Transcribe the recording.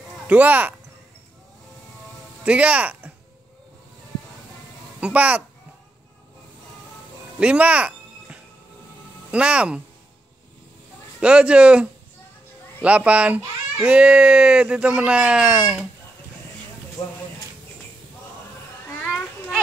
2, 3, 4, 5, 6, 7, 8. Wih, Tito menang.